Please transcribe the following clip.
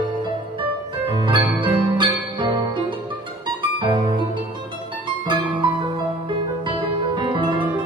(no speech)